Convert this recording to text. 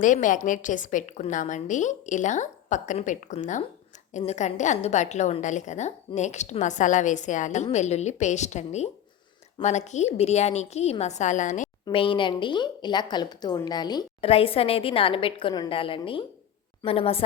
అదే మ్యాగ్నేట్ చేసి పెట్టుకున్నామండి. ఇలా పక్కన పెట్టుకుందాం, ఎందుకంటే అందుబాటులో ఉండాలి కదా. నెక్స్ట్ మసాలా వేసేయాలి. వెల్లుల్లి పేస్ట్ అండి. మనకి బిర్యానీకి ఈ మసాలానే మెయిన్ అండి. ఇలా కలుపుతూ ఉండాలి. రైస్ అనేది నానబెట్టుకొని ఉండాలండి. మన మసాలా.